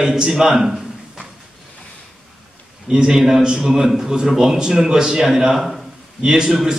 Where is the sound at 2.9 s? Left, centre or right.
Centre.